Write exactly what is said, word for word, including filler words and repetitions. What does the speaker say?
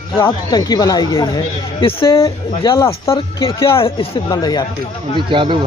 राहत टंकी बनाई गई है, इससे जल स्तर के क्या स्थिति बन रही है आपकी? अभी चालू।